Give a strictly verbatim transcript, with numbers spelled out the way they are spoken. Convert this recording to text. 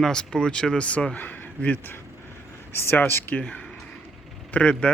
У нас вийшло від стяжки три D.